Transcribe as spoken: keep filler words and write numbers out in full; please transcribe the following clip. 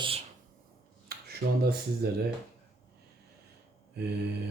Şu anda sizlere e,